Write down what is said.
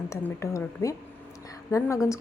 ಅಂತಂದ್ಬಿಟ್ಟು ಹೊರಟ್ವಿ. ನನ್ನ ಮಗನ.